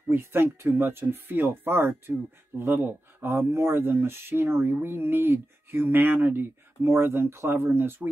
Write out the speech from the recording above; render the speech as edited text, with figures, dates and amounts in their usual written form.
We think too much and feel far too little. More than machinery, we need humanity more than cleverness. We